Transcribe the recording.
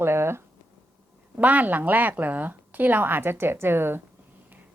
เหรอ บ้านหลังแรกเหรอ ที่เราอาจจะเจอ